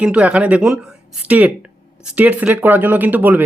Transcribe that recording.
কিন্তু এখানে দেখুন স্টেট সিলেক্ট করার জন্য কিন্তু বলবে।